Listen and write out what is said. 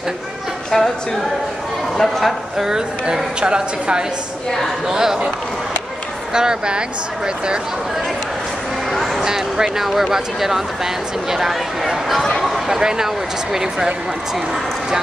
Shout out to Lapat Earth and shout out to Kais. Oh. Got our bags right there. And right now we're about to get on the vans and get out of here. But right now we're just waiting for everyone to